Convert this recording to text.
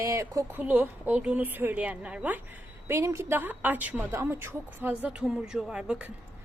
Kokulu olduğunu söyleyenler var. Benimki daha açmadı ama çok fazla tomurcuğu var. Bakın.